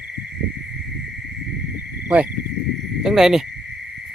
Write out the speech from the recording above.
เฮ้ย จังไดนี่